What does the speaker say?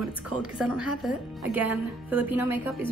What it's called because I don't have it. Again, Filipino makeup is